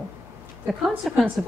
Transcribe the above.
The consequence of